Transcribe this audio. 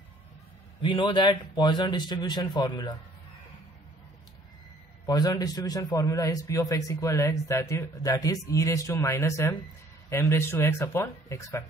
We know that Poisson distribution formula. Poisson distribution formula is P of x equal x, that is e raised to minus m, m raised to x upon x factorial.